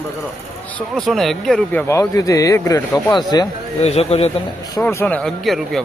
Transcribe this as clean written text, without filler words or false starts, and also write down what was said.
1611 રૂપિયા ભાવ થયો છે. એ ગ્રેડ કપાસ છે, જોઈ શકો છો તમે, 1611 રૂપિયા.